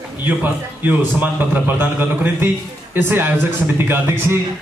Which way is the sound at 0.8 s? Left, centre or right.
Right.